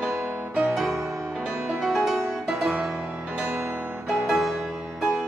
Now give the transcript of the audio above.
(no speech)